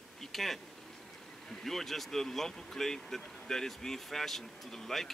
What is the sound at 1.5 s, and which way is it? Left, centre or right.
Speech, centre.